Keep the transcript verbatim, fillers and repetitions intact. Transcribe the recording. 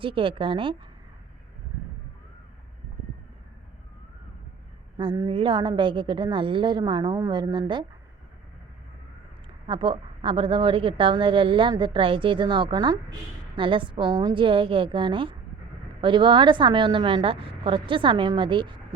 കേക്കാണ്. നല്ലോണം ബേക്ക് കിട്ടി നല്ലൊരു മണവും വരുന്നുണ്ട്. അപ്പോൾ അമൃതം പൊടി കിട്ടാവുന്നവരെല്ലാം ഇത് ട്രൈ ചെയ്ത് നോക്കണം. നല്ല സ്പോഞ്ചിയായ കേക്കാണ്. ഒരുപാട് സമയമൊന്നും വേണ്ട, കുറച്ച് സമയം മതി.